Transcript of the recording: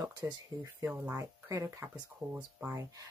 Doctors who feel like cradle cap is caused by